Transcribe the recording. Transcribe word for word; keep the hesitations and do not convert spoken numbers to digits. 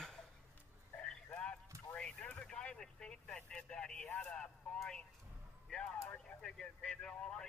That's great. There's a guy in the States that did that. He had a fine. Yeah, parking ticket, paid it all.